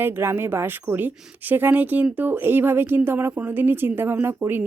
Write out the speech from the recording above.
গ্রামে বাস করি, সেখানে কিন্তু এইভাবে কিন্তু আমরা কোনোদিনই চিন্তাভাবনা করিনি।